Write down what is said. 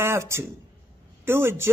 Have to. Do it.